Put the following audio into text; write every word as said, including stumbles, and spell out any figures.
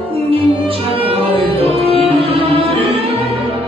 Nincsen rajtad kívül.